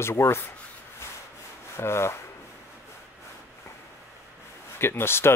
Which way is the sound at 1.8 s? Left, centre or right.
Left.